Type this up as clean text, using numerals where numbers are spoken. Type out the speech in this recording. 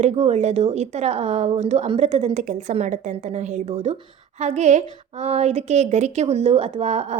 ಎಲ್ರಿಗೂ ಒಳ್ಳೆಯದು. ಈ ಥರ ಒಂದು ಅಮೃತದಂತೆ ಕೆಲಸ ಮಾಡುತ್ತೆ ಅಂತ ನಾವು ಹೇಳ್ಬೋದು. ಹಾಗೆ ಇದಕ್ಕೆ ಗರಿಕೆ ಹುಲ್ಲು ಅಥವಾ.